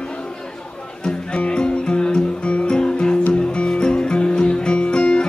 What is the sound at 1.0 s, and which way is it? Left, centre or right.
Music, left.